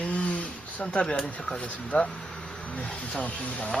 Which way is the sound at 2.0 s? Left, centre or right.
Centre.